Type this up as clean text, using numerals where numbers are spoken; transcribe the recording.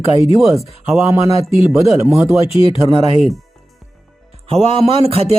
काही दिवस हवामानातील बदल महत्त्वाचे ठरणार आहेत. हवामान खात्या.